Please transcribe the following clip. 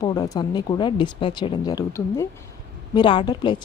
Powders అన్నీ కూడా dispatch చేయడం జరుగుతుంది. మీరు ఆర్డర్ ప్లేస్.